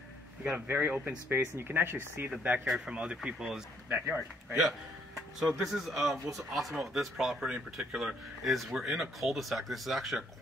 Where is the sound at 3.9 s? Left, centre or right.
Right.